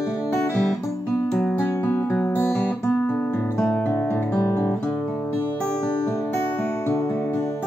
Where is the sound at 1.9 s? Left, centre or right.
Left.